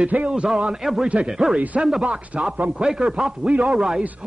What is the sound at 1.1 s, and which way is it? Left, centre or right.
Speech, centre.